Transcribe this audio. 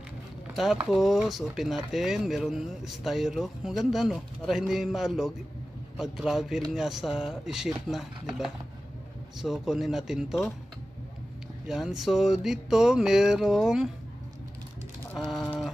Tapos, open natin. Meron styro. Maganda, no? Para hindi maalog pag travel niya sa i-ship na, di ba? So, kunin natin to. Yan. So, dito merong